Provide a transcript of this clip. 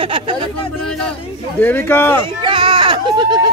पहले कौन बनाएगा? देविका।